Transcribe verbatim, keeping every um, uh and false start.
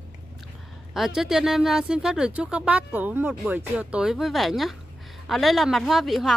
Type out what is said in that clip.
À, trước tiên em xin phép được chúc các bác có một buổi chiều tối vui vẻ nhé. Ở đây là mặt hoa vị hoàng.